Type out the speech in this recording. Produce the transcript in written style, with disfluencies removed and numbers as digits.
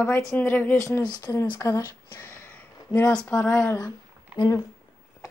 indirebiliyorsunuz istediğiniz kadar. Biraz parayla. Benim.